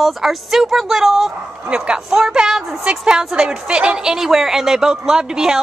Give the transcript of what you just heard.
Are super little. You've got 4 pounds and 6 pounds, so they would fit in anywhere, and they both love to be held.